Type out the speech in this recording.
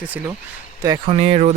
ছিল। তো এখনই রোদ।